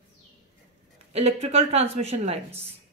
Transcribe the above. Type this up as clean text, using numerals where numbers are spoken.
Electrical transmission lines.